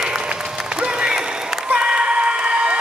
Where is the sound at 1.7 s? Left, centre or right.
Centre.